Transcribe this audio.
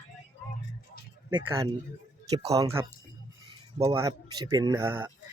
ในการเก็บของครับ บ่ว่าสิเป็น